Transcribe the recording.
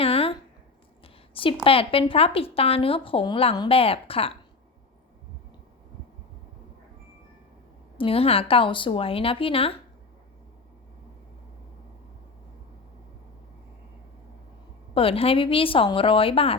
นะ18เป็นพระปิดตาเนื้อผงหลังแบบค่ะ เนื้อหาเก่าสวยนะพี่นะ เปิดให้พี่ๆ200 บาท